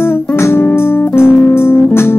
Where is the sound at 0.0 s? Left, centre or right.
Left.